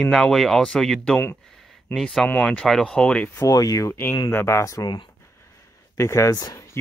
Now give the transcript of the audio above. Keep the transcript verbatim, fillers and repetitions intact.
In that way also you don't need someone try to hold it for you in the bathroom, because